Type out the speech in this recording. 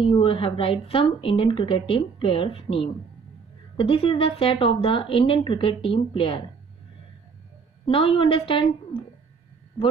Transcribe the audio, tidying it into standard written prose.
You have write some Indian cricket team players name. So this is the set of the Indian cricket team player. Now you understand.